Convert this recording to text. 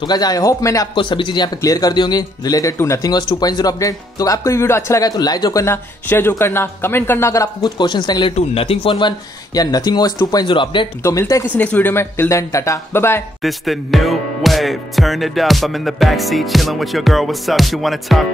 तो guys I hope मैंने आपको सभी चीजें यहाँ पे क्लियर कर दी होंगी related to Nothing OS 2.0 update. तो आपको ये वीडियो अच्छा लगा है तो लाइक जो करना, शेयर जो करना, कमेंट करना अगर आपको कुछ question related to Nothing Phone 1 या Nothing OS 2.0 update. तो मिलते हैं किसी नेक्स्ट वीडियो में, till then tata bye bye. This the new wave, turn it up. I'm in the backseat chilling with your girl. What's up? She wanna talk.